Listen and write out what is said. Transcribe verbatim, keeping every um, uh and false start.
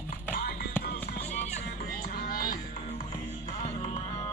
I get those goosebumps every time, yeah, when you're not around.